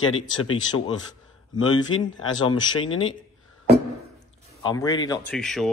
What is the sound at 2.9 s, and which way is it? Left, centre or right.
Speech, left.